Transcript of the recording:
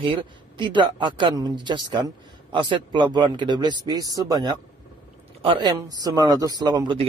Tidak akan menjejaskan aset pelaburan KWSP sebanyak RM983.